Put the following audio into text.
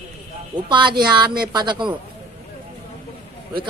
ఉపాధి హామీ పథకం.